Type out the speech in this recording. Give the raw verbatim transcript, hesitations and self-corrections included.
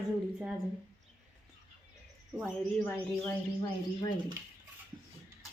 जोडीचं अजून वायरी वायरी वायरी वायरी वायरी.